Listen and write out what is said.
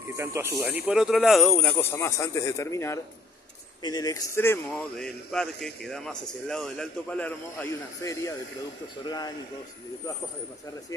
Que tanto ayudan. Y por otro lado, una cosa más antes de terminar, en el extremo del parque, que da más hacia el lado del Alto Palermo, hay una feria de productos orgánicos y de todas cosas que pasé recién.